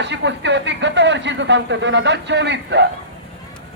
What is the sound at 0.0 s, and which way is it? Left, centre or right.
A man's voice, right.